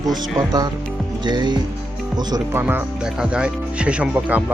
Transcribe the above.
সবুজ পাতার যেই কচুরিপানা দেখা যায় সে সম্পর্কে আমরা।